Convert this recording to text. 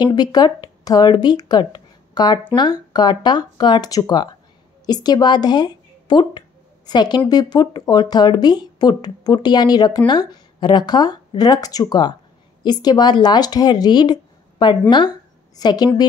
भी cut, third भी cut, काटना, काटा, काट चुका। इसके बाद है पुट, सेकंड भी पुट और थर्ड भी पुट, पुट यानी रखना, रखा, रख चुका। इसके बाद लास्ट है रीड, पढ़ना, सेकंड भी।